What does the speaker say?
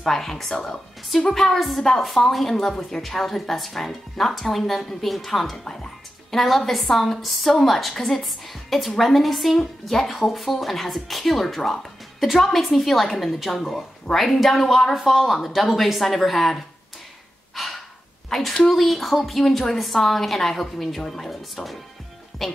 By Hank Solo. Superpowers is about falling in love with your childhood best friend, not telling them, and being taunted by that. And I love this song so much because it's reminiscing yet hopeful and has a killer drop. The drop makes me feel like I'm in the jungle, riding down a waterfall on the double bass I never had. I truly hope you enjoy the song, and I hope you enjoyed my little story.